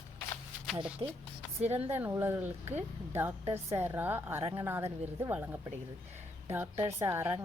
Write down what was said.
அடுத்து சிறந்த நூலகர்களுக்கு டாக்டர் ச. ரா. அரங்கநாதன் விருது வழங்கப்படுகிறது. டாக்டர் ச.